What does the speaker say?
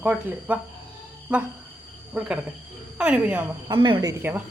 കോട്ടിൽ വാ വാ, ഇവിടെ കിടക്ക്. അവനെ കുഞ്ഞാ വാ, അമ്മ ഇവിടെ ഇരിക്കാം, വാ.